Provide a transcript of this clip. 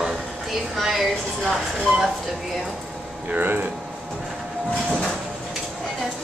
Dave Myers is not to the left of you. You're right. I know.